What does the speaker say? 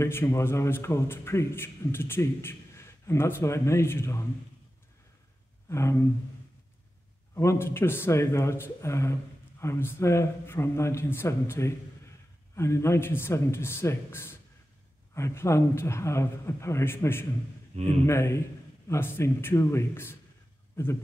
Conviction was I was called to preach and to teach, and that's what I majored on. I want to just say that I was there from 1970, and in 1976 I planned to have a parish mission in May, lasting 2 weeks, with a